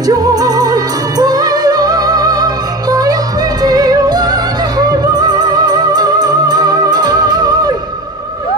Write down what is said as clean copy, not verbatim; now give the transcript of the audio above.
Joy, for I love by a pretty wonderful boy.